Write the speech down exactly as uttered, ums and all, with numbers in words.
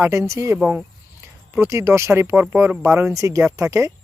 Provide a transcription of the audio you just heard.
আট ইঞ্চি এবং প্রতি দশ সারি পর পর বারো ইঞ্চি গ্যাপ থাকে।